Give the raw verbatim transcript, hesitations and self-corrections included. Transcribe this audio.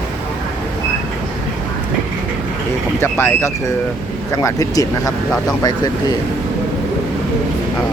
ที่ผมจะไปก็คือจังหวัดพิจิตรนะครับ เราต้องไปขึ้นที่